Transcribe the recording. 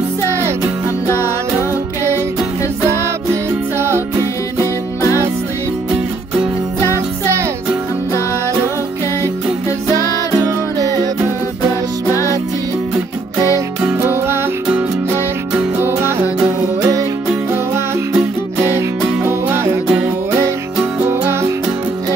Said I'm not okay, 'cause I've been talking in my sleep. And Dad says I'm not okay, 'cause I don't ever brush my teeth. Eh, oh, I, eh, oh, I go, eh, oh, I, eh, oh, I go, eh, oh, I.